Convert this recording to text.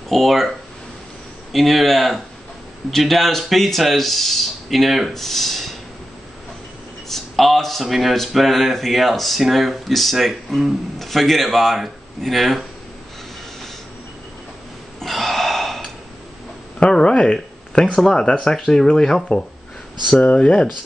Or, you know, Giordano's Pizza is, you know, it's awesome, you know, it's better than anything else, you know. You say, forget about it, you know. All right. Thanks a lot. That's actually really helpful. So yeah, just